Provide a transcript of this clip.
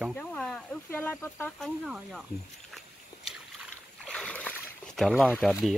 Cov loj cov dim.